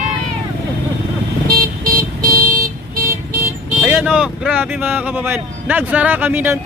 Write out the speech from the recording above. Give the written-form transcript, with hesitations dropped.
Ayan oh, grabe mga kababayan. Nagsara kami ng